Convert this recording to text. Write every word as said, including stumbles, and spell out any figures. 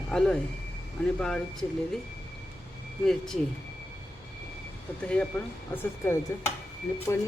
आलं आहे आणि बारीक चिरलेली मिरची आहे. आता हे आपण असंच करायचं आणि पनीर.